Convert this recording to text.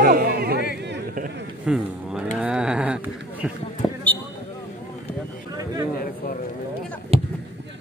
Mana?